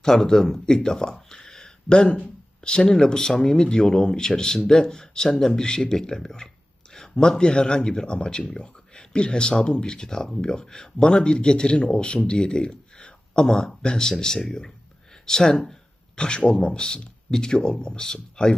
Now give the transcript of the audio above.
Tanıdığım ilk defa. Ben seninle bu samimi diyaloğum içerisinde senden bir şey beklemiyorum. Maddi herhangi bir amacım yok. Bir hesabım, bir kitabım yok. Bana bir getirin olsun diye değil. Ama ben seni seviyorum. Sen taş olmamışsın, bitki olmamışsın, hayvan.